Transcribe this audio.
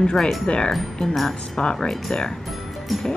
Right there in that spot right there. Okay.